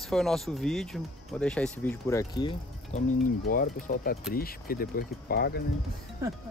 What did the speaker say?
Esse foi o nosso vídeo. Vou deixar esse vídeo por aqui. Estamos indo embora, o pessoal tá triste, porque depois que paga, né?